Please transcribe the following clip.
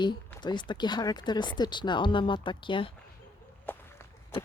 To jest takie charakterystyczne. Ona ma takie